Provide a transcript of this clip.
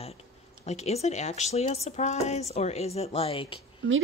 Like, is it actually a surprise or is it like... Maybe.